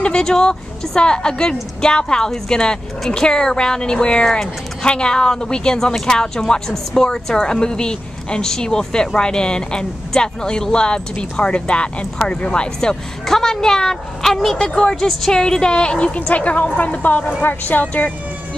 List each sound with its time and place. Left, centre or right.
0.0 s a woman's voice: centre
13.3 s a woman's voice: centre
14.6 s a woman's voice: left
16.2 s a woman's voice: left